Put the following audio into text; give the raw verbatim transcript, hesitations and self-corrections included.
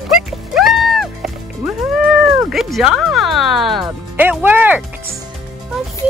Quick! Woohoo! Good job! It worked!